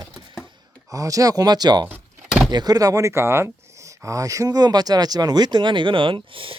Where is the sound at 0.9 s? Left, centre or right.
Right.